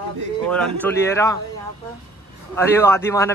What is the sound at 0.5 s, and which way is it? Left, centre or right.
Speech, centre.